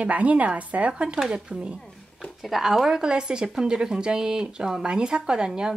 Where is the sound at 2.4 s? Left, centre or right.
Centre.